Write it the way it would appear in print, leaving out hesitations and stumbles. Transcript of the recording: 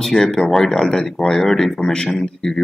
You have provided all the required information, review.